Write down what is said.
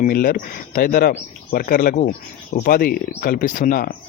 Miller తదితర వర్కర్లకు ఉపాధి కల్పిస్తున్న.